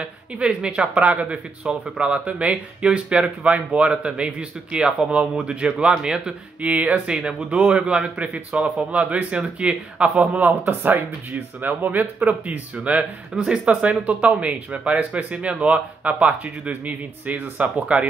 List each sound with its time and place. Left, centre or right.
0.0 s speech: right
10.6 s speech: right
13.3 s speech: centre
13.7 s speech: right